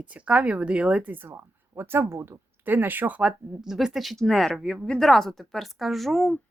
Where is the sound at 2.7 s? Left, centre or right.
Right.